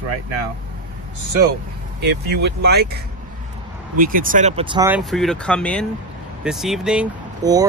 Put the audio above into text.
Right now. So if you would like, we could set up a time for you to come in this evening, or